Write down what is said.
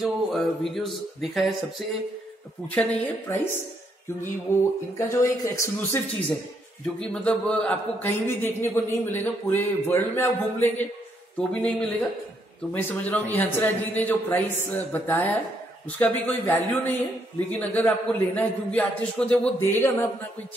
जो वीडियोस देखा है सबसे पूछा नहीं है प्राइस, क्योंकि वो इनका जो एक एक्सक्लूसिव चीज है जो कि मतलब आपको कहीं भी देखने को नहीं मिलेगा, पूरे वर्ल्ड में आप घूम लेंगे तो भी नहीं मिलेगा। तो मैं समझ रहा हूँ कि हंसराज जी ने जो प्राइस बताया है उसका भी कोई वैल्यू नहीं है, लेकिन अगर आपको लेना है, क्योंकि आर्टिस्ट को जब वो देगा ना अपना कोई।